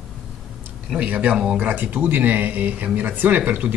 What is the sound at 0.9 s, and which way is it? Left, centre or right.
Speech, right.